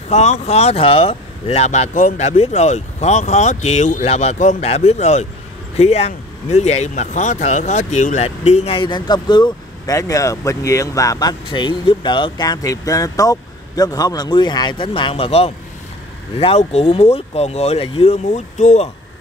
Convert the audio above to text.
Khó khó thở là bà con đã biết rồi, khó khó chịu là bà con đã biết rồi. Khi ăn như vậy mà khó thở khó chịu là đi ngay đến cấp cứu để nhờ bệnh viện và bác sĩ giúp đỡ can thiệp cho nó tốt, chứ không là nguy hại tính mạng bà con. Rau củ muối còn gọi là dưa muối chua.